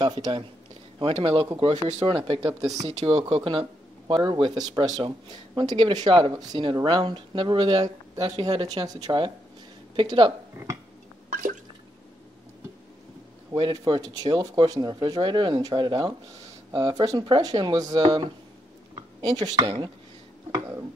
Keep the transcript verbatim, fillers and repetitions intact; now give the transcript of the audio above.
Coffee time. I went to my local grocery store and I picked up this C two O coconut water with espresso. I went to give it a shot. I've seen it around. Never really actually had a chance to try it. Picked it up. Waited for it to chill, of course, in the refrigerator, and then tried it out. Uh, first impression was um, interesting. Uh,